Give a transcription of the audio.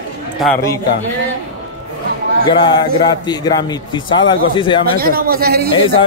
Está rica. Gramitizada, algo así se llama esto. Mañana vamos a hacer ejercicio.